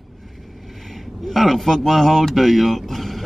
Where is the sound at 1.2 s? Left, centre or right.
Centre.